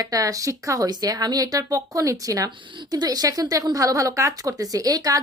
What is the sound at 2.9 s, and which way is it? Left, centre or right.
A woman's voice, right.